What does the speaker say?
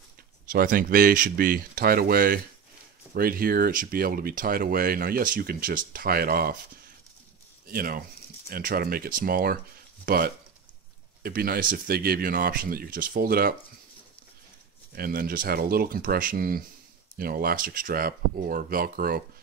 So I think they should be tied away. Right here, it should be able to be tied away. Now, yes, you can just tie it off, and try to make it smaller, but it'd be nice if they gave you an option that you could just fold it up and then just had a little compression, elastic strap or Velcro.